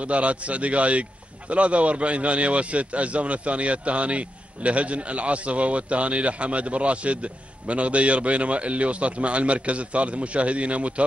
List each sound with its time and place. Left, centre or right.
0.0 s a man's voice: right